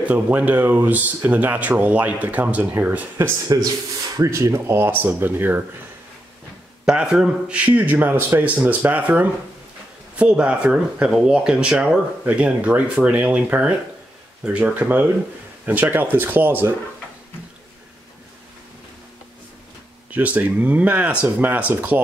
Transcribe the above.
The windows and the natural light that comes in here. This is freaking awesome in here. Bathroom, huge amount of space in this bathroom. Full bathroom, have a walk-in shower. Again, great for an ailing parent. There's our commode. And check out this closet. Just a massive, massive closet.